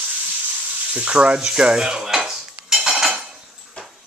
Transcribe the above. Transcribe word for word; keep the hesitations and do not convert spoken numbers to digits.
The garage guy. That'll last.